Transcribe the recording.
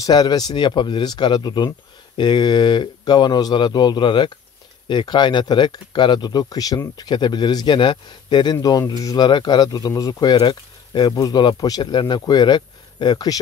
Konservesini yapabiliriz karadudun. Kavanozlara doldurarak, kaynatarak karadudu kışın tüketebiliriz. Gene derin donduruculara karadudumuzu koyarak, buzdolabı poşetlerine koyarak kış